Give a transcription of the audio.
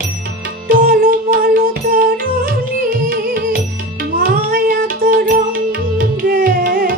টলমল তরণী মায়া তরঙ্গে।